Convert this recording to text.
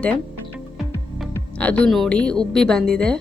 ಅದು ನೋಡಿ ಉಬ್ಬಿ ಬಂದಿದೆ.